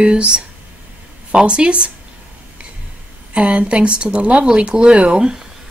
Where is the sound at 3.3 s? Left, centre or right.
Right.